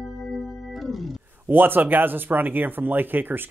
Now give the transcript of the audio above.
What's up, guys? It's Brian again from Lake Hickory.